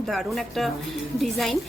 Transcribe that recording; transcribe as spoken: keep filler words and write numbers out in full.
দারুণ একটা ডিজাইন।